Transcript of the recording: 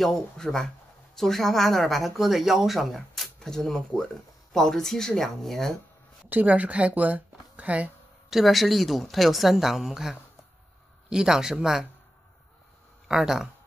腰是吧？坐沙发那儿把它搁在腰上面，它就那么滚。保质期是2年。这边是开关，开，这边是力度，它有3档，我们看，一档是慢，二档。